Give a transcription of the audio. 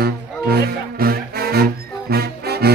(no speech)